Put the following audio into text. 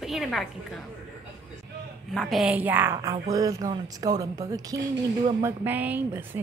But anybody can come. My bad, y'all. I was gonna go to Burger King and do a mukbang, but since